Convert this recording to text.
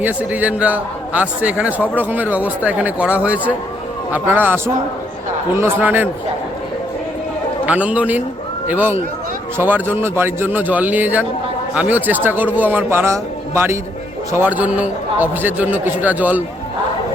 Senior সিটিজেনরা আসছে, এখানে সব রকমের ব্যবস্থা এখানে করা হয়েছে। আপনারা আসুন, পুণ্য স্নানের আনন্দ নিন এবং সবার জন্য বাড়ির জন্য জল নিয়ে যান। আমিও চেষ্টা করব আমার পাড়া বাড়ির সবার জন্য, অফিসের জন্য কিছুটা জল।